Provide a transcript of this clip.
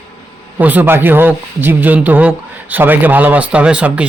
পশু পাখি হোক, জীবজন্তু হোক, সবাইকে ভালোবাসতে হবে, সব কিছু।